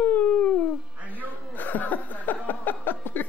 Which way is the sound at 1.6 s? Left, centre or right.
Left.